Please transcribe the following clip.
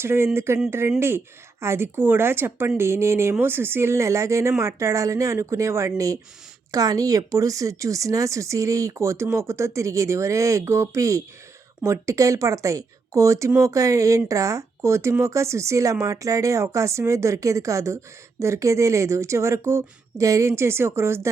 ఎందుకంటరండి? అది కూడా చెప్పండి. నేనేమో సుశీలను ఎలాగైనా మాట్లాడాలని అనుకునేవాడిని. కానీ ఎప్పుడు చూసినా సుశీల ఈ కోతిమోకతో తిరిగేది. ఒరే గోపి, మొట్టికాయలు పడతాయి. కోతిమోక ఏంట్రా కోతిమోక? సుశీల మాట్లాడే అవకాశమే దొరికేది కాదు, దొరికేదే లేదు. చివరకు ధైర్యం చేసి ఒకరోజు.